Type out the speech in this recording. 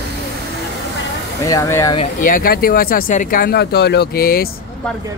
Mira, mira, mira. Y acá te vas acercando a todo lo que es Parque.